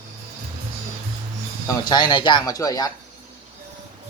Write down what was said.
ต้องใช้นายจ้างมาช่วยยัด